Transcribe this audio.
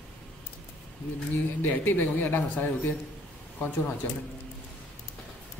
Như để active đây có nghĩa là đang ở slide đầu tiên. Control hỏi chấm này.